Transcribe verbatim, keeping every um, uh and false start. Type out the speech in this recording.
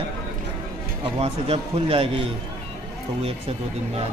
अब वहाँ से जब खुल जाएगी तो वो एक से दो दिन में आ।